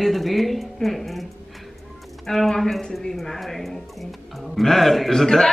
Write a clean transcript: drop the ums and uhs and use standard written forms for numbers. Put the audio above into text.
Do the beard? Mm-mm. I don't want him to be mad or anything. Oh, mad? Is it that?